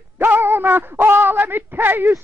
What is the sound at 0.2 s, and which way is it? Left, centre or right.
Speech, right.